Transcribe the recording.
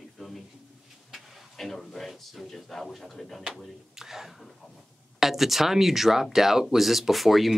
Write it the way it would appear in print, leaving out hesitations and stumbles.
You feel me? Ain't no regrets. It was just I wish I could have done it with it. At the time you dropped out, was this before you